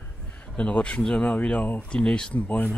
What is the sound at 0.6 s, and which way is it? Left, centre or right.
Speech, left.